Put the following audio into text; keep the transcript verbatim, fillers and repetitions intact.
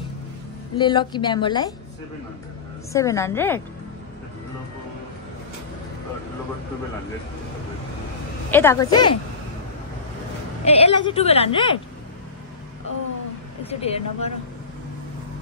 ले lucky ब्याम्बोलाई seven hundred. यताको चाहिँ ए यसलाई चाहिँ टुवेल्भ हन्ड्रेड। ओ एकचोटि हेर्न पर्यो।